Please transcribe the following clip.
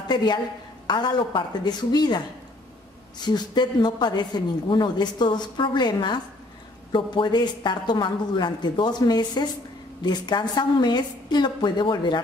Arterial, hágalo parte de su vida. Si usted no padece ninguno de estos dos problemas, lo puede estar tomando durante 2 meses, descansa un mes y lo puede volver a